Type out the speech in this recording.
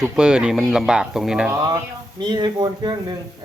ทูบเบอร์นี่มันลำบากตรงนี้นะ อ๋อมี iPhone เครื่องหนึ่ง